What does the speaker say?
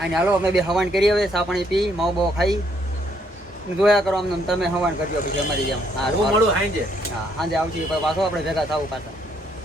અને હાલો, અમે બે હવાન કરી, હવે સા પાણી પી, માવ બાવ ખાઈ જોયા કરો આમ તમે હવાન કરજો પછી અમારી જેમ. હા. હું મળું હાંજે. હા, સાંજે આવશે પાછો આપણે ભેગા થવું પાછા.